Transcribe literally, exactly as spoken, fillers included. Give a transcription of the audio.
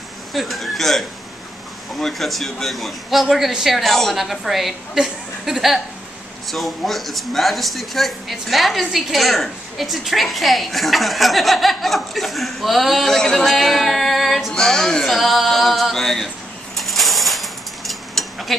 Okay, I'm gonna cut you a big one. Well, we're gonna share that Oh. one, I'm afraid. That, So what? It's Majesty cake? It's Majesty cake. Darn. It's a trick cake. Whoa, look at the layers. Man, that looks banging. Okay.